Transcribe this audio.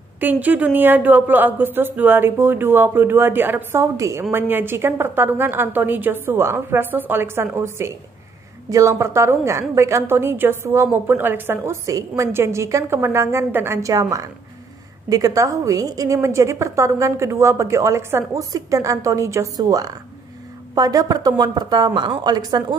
Tinju dunia 20 Agustus 2022 di Arab Saudi menyajikan pertarungan Anthony Joshua versus Oleksandr Usyk. Jelang pertarungan, baik Anthony Joshua maupun Oleksandr Usyk menjanjikan kemenangan dan ancaman. Diketahui, ini menjadi pertarungan kedua bagi Oleksandr Usyk dan Anthony Joshua. Pada pertemuan pertama, Oleksandr